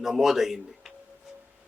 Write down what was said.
నమోదయ్యింది.